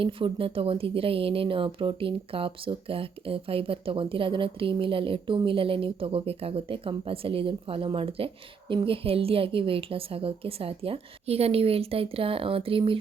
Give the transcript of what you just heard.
ಏನು ಫುಡ್ನ ತೊಗೊತಿದ್ದೀರಾ, ಏನೇನು ಪ್ರೋಟೀನ್, ಕಾರ್ಬ್ಸು, ಫೈಬರ್ ತೊಗೊತೀರಾ, ಅದನ್ನು 3 ಮೀಲಲ್ಲಿ, 2 ಮೀಲಲ್ಲೇ ನೀವು ತೊಗೋಬೇಕಾಗುತ್ತೆ. ಕಂಪಲ್ಸರಿ ಇದನ್ನು ಫಾಲೋ ಮಾಡಿದ್ರೆ ನಿಮಗೆ ಹೆಲ್ದಿಯಾಗಿ ವೆಯ್ಟ್ ಲಾಸ್ ಆಗೋಕ್ಕೆ ಸಾಧ್ಯ. ಈಗ ನೀವು ಹೇಳ್ತಾ ಇದ್ದೀರಾ 3 ಮೀಲ್.